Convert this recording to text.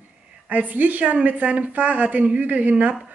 Als Jichan mit seinem Fahrrad den Hügel hinab